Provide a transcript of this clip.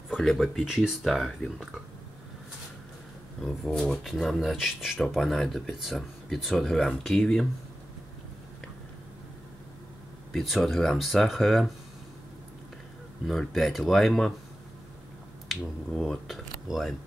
В хлебопечи Старвинг. Вот, нам, значит, что понадобится? 500 грамм киви, 500 грамм сахара, 0,5 лайма, вот, лайм.